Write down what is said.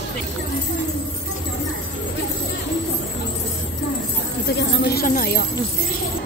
Txoj kev no tsis soj no yom.